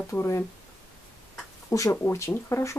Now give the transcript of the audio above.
Которые уже очень хорошо.